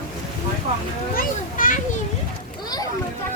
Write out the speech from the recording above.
เฮ้ยปลาหิน